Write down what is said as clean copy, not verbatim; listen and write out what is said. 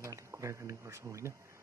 मजाले कुराकानी गर्छौँ, होइन।